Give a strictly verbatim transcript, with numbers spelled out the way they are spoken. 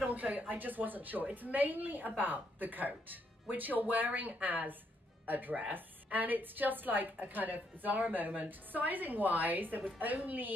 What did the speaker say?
On Chloe, I just wasn't sure. It's mainly about the coat, which you're wearing as a dress, and it's just like a kind of Zara moment. Sizing wise, there was only